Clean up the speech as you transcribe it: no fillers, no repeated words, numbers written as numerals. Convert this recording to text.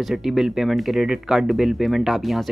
Electricity bill payment, credit card bill payment आप यहाँ से।